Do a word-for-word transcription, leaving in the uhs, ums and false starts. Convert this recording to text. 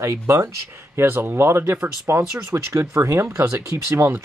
A bunch. He has a lot of different sponsors, which good for him because it keeps him on the